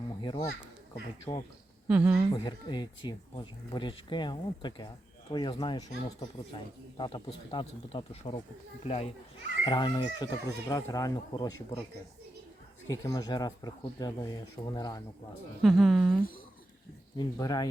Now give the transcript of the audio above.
Огірок, кабачок, ці, боже, бурячки, от таке. То я знаю, що воно 100%. Тата поспитатися, бо тато щороку купляє. Реально, якщо так розібрати, реально хороші бураки. Скільки ми вже раз приходили, що вони реально класні. Він бере.